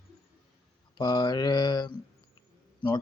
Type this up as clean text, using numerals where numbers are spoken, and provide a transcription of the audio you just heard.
അപ്പോൾ അവർ.